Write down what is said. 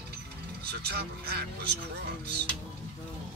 Sir Topham Hatt was cross.